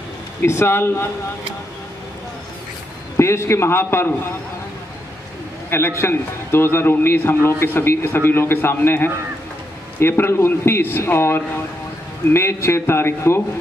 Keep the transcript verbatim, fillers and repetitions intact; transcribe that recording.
इस साल देश के महापर्व इलेक्शन दो हज़ार उन्नीस हम लोगों के सभी सभी लोगों के सामने है। अप्रैल उनतीस और मई छह तारीख को।